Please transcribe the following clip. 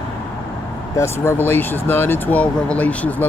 That's Revelations 9 and 12, Revelations 11.